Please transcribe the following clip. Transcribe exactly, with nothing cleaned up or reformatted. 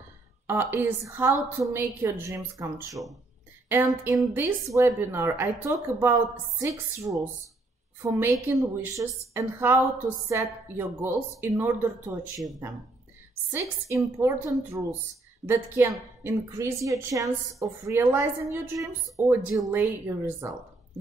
uh, is how to make your dreams come true. And in this webinar, I talk about six rules for making wishes and how to set your goals in order to achieve them. Six important rules that can increase your chance of realizing your dreams or delay your result.